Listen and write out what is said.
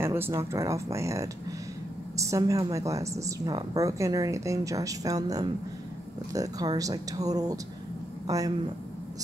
Was knocked right off my head. Somehow my glasses are not broken or anything. Josh found them, but the car's like totaled. I'm